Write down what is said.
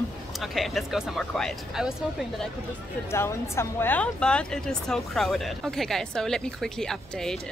Okay, let's go somewhere quiet. I was hoping that I could just sit down somewhere, but it is so crowded. Okay guys, so let me quickly update.